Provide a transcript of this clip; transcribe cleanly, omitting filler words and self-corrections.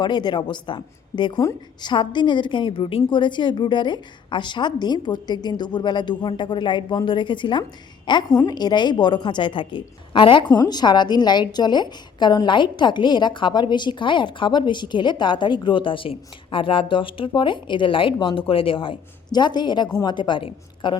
পরে এদের অবস্থা দেখুন। 7 দিন এদেরকে আমি ব্রুডিং করেছি ওই ব্রুডারে, আর 7 দিন প্রত্যেক দিন দুপুরবেলা 2 ঘন্টা করে লাইট বন্ধ রেখেছিলাম। এখন এরা এই বড় খাঁচায় থাকে, আর এখন সারাদিন লাইট জ্বলে, কারণ লাইট থাকলে এরা খাবার বেশি খায়, আর খাবার বেশি খেলে তাড়াতাড়ি গ্রোথ আসে। আর রাত 10টার পরে এদের লাইট বন্ধ করে দেওয়া হয় যাতে এরা ঘুমাতে পারে, কারণ।